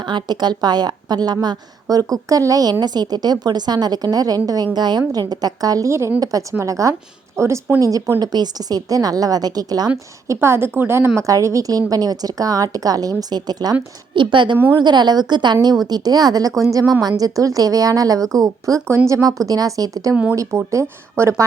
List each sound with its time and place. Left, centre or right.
0.0 s a woman's voice: right
2.8 s a woman's voice: right
8.2 s a woman's voice: right
10.2 s a woman's voice: right
14.2 s a woman's voice: right
14.8 s a woman's voice: right